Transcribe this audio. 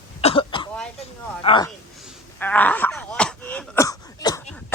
ปล่อยก็งอสิ ก็อดกิน